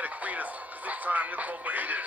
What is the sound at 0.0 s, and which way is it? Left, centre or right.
Speech, right.